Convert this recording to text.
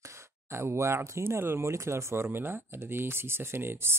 واعطينا ال molecular formula الذي C7H.